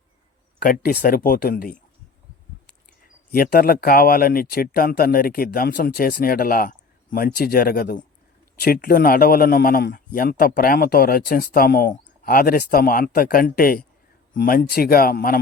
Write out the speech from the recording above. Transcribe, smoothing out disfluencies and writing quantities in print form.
కట్టి సరిపోతుంది. ఇతరులకు కావాలని చెట్టు అంతా నరికి ధ్వంసం చేసిన యెడల మంచి జరగదు. చెట్లను, అడవులను మనం ఎంత ప్రేమతో రక్షిస్తామో, ఆదరిస్తామో అంతకంటే మంచిగా మనం.